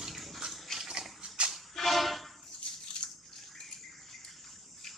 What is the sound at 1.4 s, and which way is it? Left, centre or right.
Music, right.